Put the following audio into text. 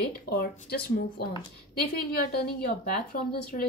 Or just move on. They feel you are turning your back from this relationship.